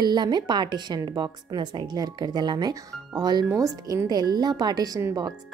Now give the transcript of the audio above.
எல்லாமே partition box அந்த சைடில் இருக்கிறது எல்லாமே. ஆல்மோஸ்ட் இந்த எல்லா பார்ட்டிஷன் பாக்ஸ்.